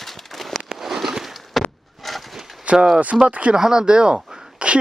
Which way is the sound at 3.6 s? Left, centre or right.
Centre.